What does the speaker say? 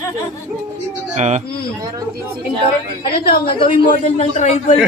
Meron din si Ano daw, gagawin model ng tribal.